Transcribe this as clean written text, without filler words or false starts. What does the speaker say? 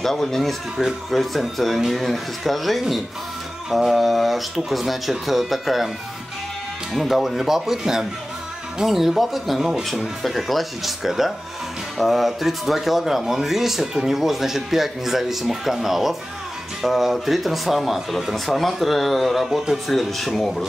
Довольно низкий коэффициент нелинейных искажений. Штука, значит, такая, ну, довольно любопытная. Ну, не любопытная, но, в общем, такая классическая, да. 32 килограмма он весит, у него, значит, 5 независимых каналов, 3 трансформатора. Трансформаторы работают следующим образом.